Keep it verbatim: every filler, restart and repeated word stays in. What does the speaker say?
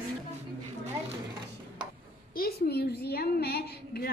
इस म्यूजियम में।